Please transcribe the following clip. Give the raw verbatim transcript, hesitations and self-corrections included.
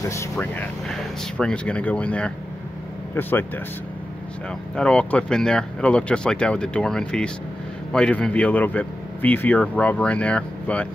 This spring at. Spring is gonna go in there just like this. So that'll all clip in there. It'll look just like that with the Dorman piece. Might even be a little bit beefier rubber in there, but.